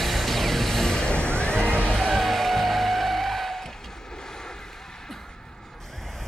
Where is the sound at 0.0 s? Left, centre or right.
Centre.